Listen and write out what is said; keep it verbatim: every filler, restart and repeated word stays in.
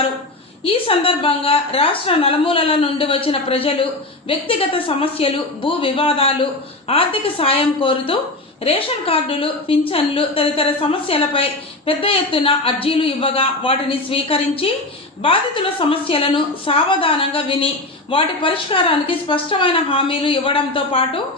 ఈ సందర్భంగా రాష్ట్ర నలుమూలల నుండి వచ్చిన ప్రజలు వ్యక్తిగత సమస్యలు, భూ వివాదాలు, ఆర్థిక సాయం కోరుతూ రేషన్ కార్డులు, పింఛన్లు తదితర సమస్యలపై పెద్ద ఎత్తున అర్జీలు ఇవ్వగా వాటిని స్వీకరించి బాధితుల సమస్యలను సావధానంగా విని వాటి పరిష్కారానికి స్పష్టమైన హామీలు ఇవ్వడంతో పాటు.